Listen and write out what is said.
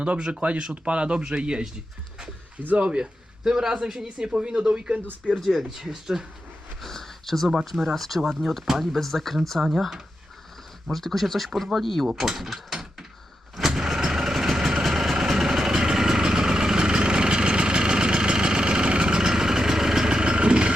No dobrze kładziesz, odpala, dobrze jeździ. Widzowie, tym razem się nic nie powinno do weekendu spierdzielić. Jeszcze zobaczmy raz, czy ładnie odpali bez zakręcania. Może tylko się coś podwaliło pod spód.